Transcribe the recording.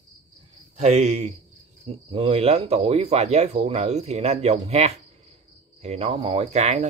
Thì người lớn tuổi và giới phụ nữ thì nên dùng ha. Thì nó mỗi cái nó.